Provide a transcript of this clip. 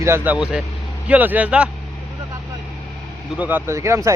সিরাজদা বসে। কি হলো সিরাজদা? দুটো কাতলা। কিরম সাইজ?